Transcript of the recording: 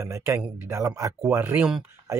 Ikan di dalam akuarium.